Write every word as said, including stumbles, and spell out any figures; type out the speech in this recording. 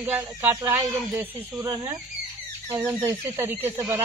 काट रहा है, एकदम देसी सूरन है, एकदम देसी तरीके से बना।